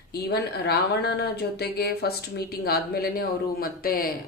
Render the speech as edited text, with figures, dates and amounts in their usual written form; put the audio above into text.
Even ರಾವಣನ ಜೊತೆಗೆ first meeting ಆದ್ಮೇಲೆ ಅವರು ಮತ್ತೆ.